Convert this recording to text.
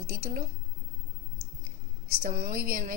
Título. Está muy bien.